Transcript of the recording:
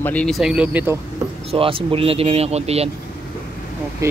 Malinis na yung loob nito. So asimbulin natin mamaya konti yan. Okay.